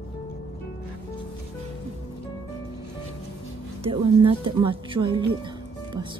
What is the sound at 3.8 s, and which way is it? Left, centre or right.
Speech, centre.